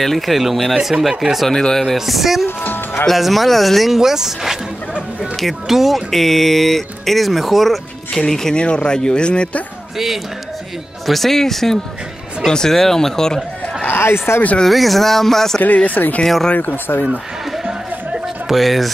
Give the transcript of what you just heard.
El Inge de iluminación de aquí de Sonido Evers. Dicen las malas lenguas que tú eres mejor que el ingeniero Rayo, ¿es neta? Sí, sí. Pues sí, sí. Considero mejor. Ahí está, mis amigos, fíjense nada más. ¿Qué le dirías al ingeniero Rayo que nos está viendo? Pues.